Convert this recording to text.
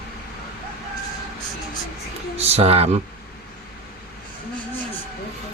3